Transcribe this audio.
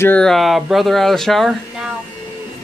Your brother out of the shower? No.